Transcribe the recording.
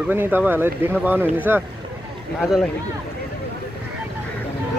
पनि तपाईँहरूलाई देख्न पाउनुहुनेछ आजलाई।